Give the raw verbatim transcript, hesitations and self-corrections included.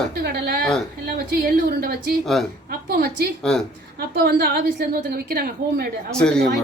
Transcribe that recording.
பொட்டுக்கடலை எல்லாம் வச்சு, எள்ளு உருண்டை வச்சு, ஆ அப்பம் வச்சு. ஆ அப்போ வந்து ஆஃபீஸ்லேருந்து ஒருத்தவங்க விற்கிறாங்க ஹோம்மேடு, அவங்க சரிங்க.